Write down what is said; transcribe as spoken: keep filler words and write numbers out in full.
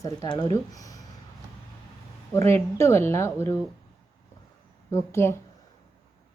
റിസൾട്ടാണ്. ഒരു റെഡുമല്ല, ഒരു നോക്കിയേ.